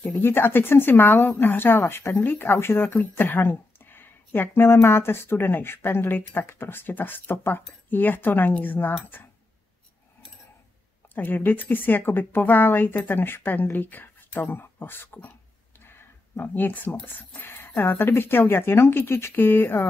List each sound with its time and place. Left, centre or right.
0.0 s speech: left
11.1 s speech: left
15.8 s a sound: left
17.7 s speech: left